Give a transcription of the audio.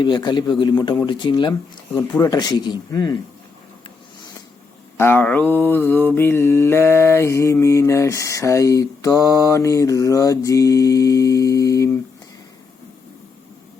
এক আলিফ এগুলি মোটামুটি চিনলাম, এখন পুরোটা শিখি। আউযু বিল্লাহি মিনাশ শাইতানির রাজিম।